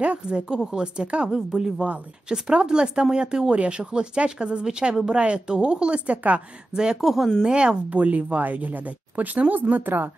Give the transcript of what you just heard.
За якого холостяка ви вболівали? Чи справдилась та моя теорія, що холостячка зазвичай вибирає того холостяка, за якого не вболівають глядачі? Почнемо з Дмитра.